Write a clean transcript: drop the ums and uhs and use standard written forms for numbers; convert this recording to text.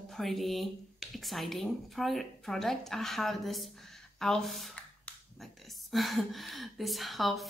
Pretty exciting product. I have this e.l.f. like this, this e.l.f.